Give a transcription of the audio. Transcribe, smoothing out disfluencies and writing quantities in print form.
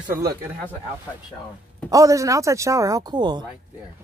So look, it has an outside shower. Oh, there's an outside shower. How cool. Right there.